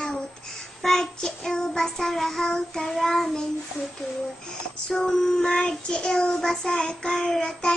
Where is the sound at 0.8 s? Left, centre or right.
Centre.